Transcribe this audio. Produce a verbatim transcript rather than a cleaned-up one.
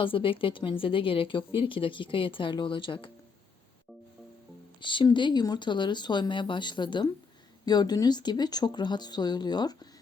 Fazla bekletmenize de gerek yok. bir iki dakika yeterli olacak. Şimdi yumurtaları soymaya başladım. Gördüğünüz gibi çok rahat soyuluyor.